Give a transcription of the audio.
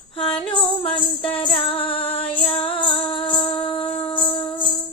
Hanumantharaya.